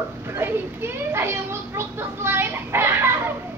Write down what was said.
Break it? I almost broke the slide.